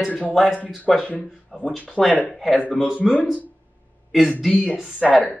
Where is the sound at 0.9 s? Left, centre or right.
Centre.